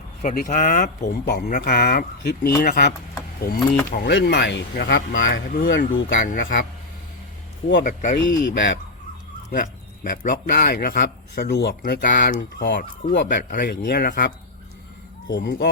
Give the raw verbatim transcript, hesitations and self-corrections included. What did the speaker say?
สวัสดีครับ ผมป๋อมนะครับ คลิปนี้นะครับ ผมมีของเล่นใหม่นะครับ มาให้เพื่อนดูกันนะครับ ขั้วแบตเตอรี่แบบ เนี่ยแบบล็อกได้นะครับ สะดวกในการถอดขั้วแบตอะไรอย่างเงี้ยนะครับ ผมก็